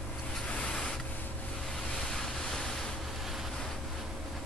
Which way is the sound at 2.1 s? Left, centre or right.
Centre.